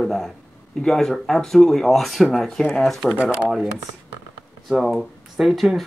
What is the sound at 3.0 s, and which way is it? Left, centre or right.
Speech, centre.